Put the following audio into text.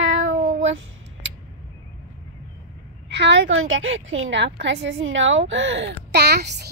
How are we going to get cleaned up? Because there's no baths.